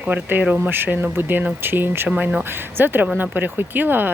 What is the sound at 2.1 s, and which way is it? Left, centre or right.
Speech, centre.